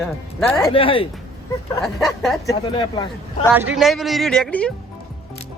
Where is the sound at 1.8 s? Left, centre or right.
Centre.